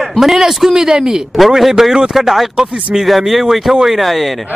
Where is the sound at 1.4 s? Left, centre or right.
Centre.